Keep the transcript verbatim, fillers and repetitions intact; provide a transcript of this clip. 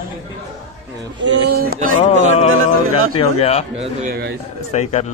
O my God, गलत हो गया। गलती हो गया, गलत हो गया गाइस, सही कर।